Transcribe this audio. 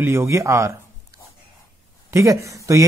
ली होगी आर, ठीक है। तो ये।